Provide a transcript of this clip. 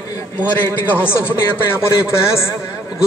ମୁହଁରେ ଟିକେ ହସ ଫୁଟେଇବା ପାଇଁ ଆମର ଏ ପ୍ରୟାସ।